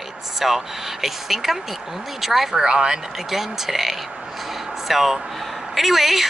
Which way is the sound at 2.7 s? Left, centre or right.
Right.